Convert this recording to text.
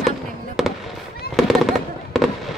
সামনে মনে করো।